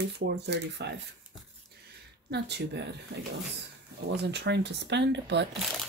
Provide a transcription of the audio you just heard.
$4.35. Not too bad, I guess. I wasn't trying to spend, but.